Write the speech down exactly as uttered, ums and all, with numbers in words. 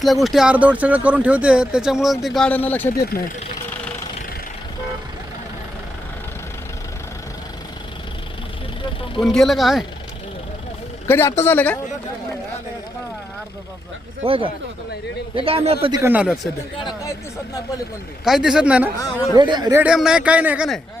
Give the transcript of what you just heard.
असल्या गोष्टी अर्धवट सगळं करून ठेवते, त्याच्यामुळं ते गाड्यांना लक्षात येत नाही. कोण गेलं काय? कधी आता झालं का? होय का? हे काय आम्ही आता तिकडनं आलो सध्या. काय दिसत नाही ना? रेडियम रेडियम नाही, काय नाही का नाही?